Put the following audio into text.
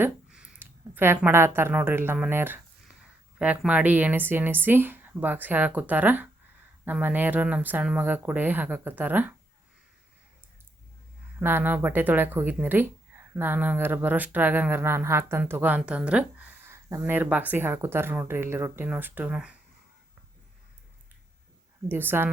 Pack ಮಾಡತ್ತಾರ ನೋಡ್ರಿ ಇಲ್ಲಿ ನಮ್ಮ ಮನೆಯವ್ರು. ಪ್ಯಾಕ್ ಮಾಡಿ ಎಣಿಸಿ ಎಣಿಸಿ ಬಾಕ್ಸ್ಗೆ ಹಾಕೂತಾರ. ನಮ್ಮ ಮನೆಯವರು ನಮ್ಮ ಸಣ್ಣ ಮಗ ಕೂಡ ಹಾಕಕತ್ತಾರ. ನಾನು ಬಟ್ಟೆ ತೊಳ್ಯಕ್ಕೆ ಹೋಗಿದ್ನಿ ರೀ. ನಾನು ಹಂಗಾರೆ ಬರೋಷ್ಟ್ರಾಗ ಹಂಗಾರೆ ನಾನು ಹಾಕ್ತಾನೆ ತಗೋ ಅಂತಂದ್ರೆ ನಮ್ಮ ಮನೆಯವ್ರು ಬಾಕ್ಸಿಗೆ ಹಾಕುತ್ತಾರೆ ನೋಡ್ರಿ ಇಲ್ಲಿ ರೊಟ್ಟಿನೂ ಅಷ್ಟು ದಿವಸ.